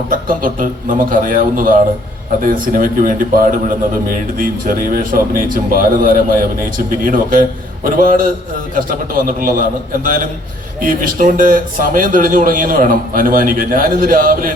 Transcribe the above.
തുടക്കം തൊട്ട് നമുക്കറിയാവുന്നതാണ് അദ്ദേഹം സിനിമയ്ക്ക് വേണ്ടി പാടുപെടുന്നതും എഴുതിയും ചെറിയ വേഷം അഭിനയിച്ചും ബാലതാരമായി അഭിനയിച്ചും പിന്നീടുമൊക്കെ ഒരുപാട് കഷ്ടപ്പെട്ട് വന്നിട്ടുള്ളതാണ്. എന്തായാലും ഈ വിഷ്ണുവിന്റെ സമയം തെളിഞ്ഞു തുടങ്ങിയെന്ന് വേണം അനുമാനിക്കാൻ. ഞാനിന്ന് രാവിലെ